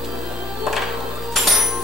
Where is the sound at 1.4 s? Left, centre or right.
Centre.